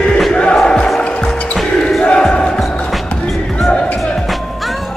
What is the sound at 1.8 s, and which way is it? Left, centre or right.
Basketball bounce, centre.